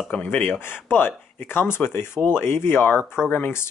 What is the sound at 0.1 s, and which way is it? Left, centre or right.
Speech, left.